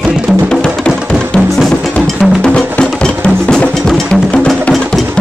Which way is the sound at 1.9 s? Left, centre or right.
Left.